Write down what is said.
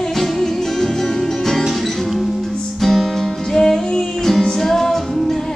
Days of